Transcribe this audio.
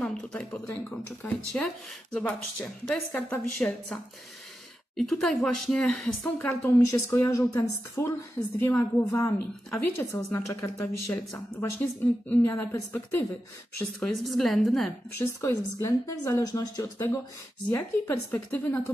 Mam tutaj pod ręką, czekajcie. Zobaczcie, to jest karta wisielca. I tutaj właśnie z tą kartą mi się skojarzył ten stwór z dwiema głowami. A wiecie, co oznacza karta wisielca? Właśnie zmiana perspektywy. Wszystko jest względne. Wszystko jest względne w zależności od tego, z jakiej perspektywy na to